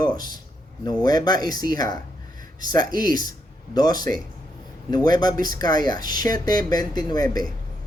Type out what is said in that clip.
Nueva Ecija, 6-12. Nueva Vizcaya, 7-29.